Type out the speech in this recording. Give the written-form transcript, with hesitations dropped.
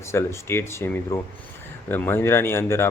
Excel state છે મિત્રો. હવે મહિન્દ્રાની અંદર.